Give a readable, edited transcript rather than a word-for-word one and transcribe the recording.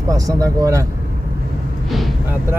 Passando agora atrás.